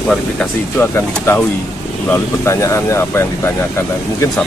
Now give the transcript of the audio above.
Klarifikasi itu akan diketahui melalui pertanyaannya, apa yang ditanyakan, dan mungkin.